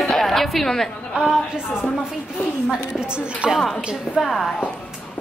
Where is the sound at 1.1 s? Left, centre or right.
Centre.